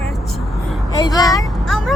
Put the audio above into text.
এই যে। আর আমরা।